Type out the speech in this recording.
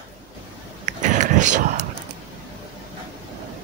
Que le soir.